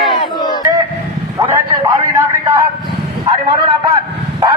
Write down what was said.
उद्याचे भावी नागरिक आहात आणि म्हणून आपण.